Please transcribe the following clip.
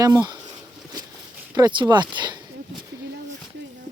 Йдемо працювати.